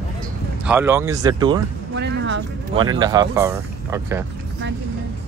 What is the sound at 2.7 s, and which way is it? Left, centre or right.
Speech, centre.